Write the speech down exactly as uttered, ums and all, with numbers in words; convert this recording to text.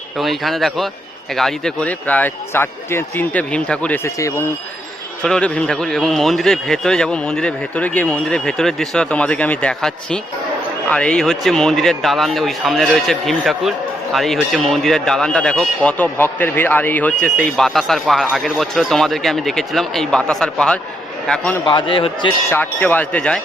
এবং এইখানে দেখো গাড়িতে করে প্রায় চারটে তিনটে ভীম ঠাকুর এসেছে এবং ছোটো ছোটো ভীম ঠাকুর। এবং মন্দিরের ভেতরে যাব, মন্দিরের ভেতরে গিয়ে মন্দিরের ভেতরের দৃশ্যটা তোমাদেরকে আমি দেখাচ্ছি। আর এই হচ্ছে মন্দিরের দালান, ওই সামনে রয়েছে ভীম ঠাকুর। আর এই হচ্ছে মন্দিরের দালানটা, দেখো কত ভক্তের ভিড়। আর এই হচ্ছে সেই বাতাসার পাহাড়, আগের বছর তোমাদেরকে আমি দেখেছিলাম এই বাতাসার পাহাড়। এখন বাজে হচ্ছে চারটে বাজতে যায়।